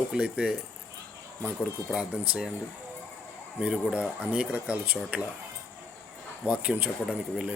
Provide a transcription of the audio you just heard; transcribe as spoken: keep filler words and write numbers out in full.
సేవకులైతే మా కొరకు ప్రార్థన చేయండి. మీరు కూడా అనేక రకాల చోట్ల వాక్యం చెప్పడానికి వెళ్ళే.